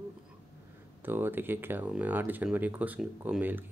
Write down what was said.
तो देखिए क्या हुआ, मैं 8 जनवरी को उसको मेल किया।